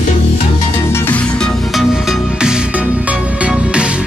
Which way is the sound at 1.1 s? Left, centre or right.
Centre.